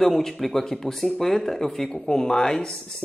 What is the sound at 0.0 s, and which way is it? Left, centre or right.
Speech, centre.